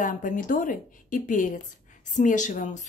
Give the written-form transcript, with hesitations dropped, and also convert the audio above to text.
Помидоры и перец. Смешиваем с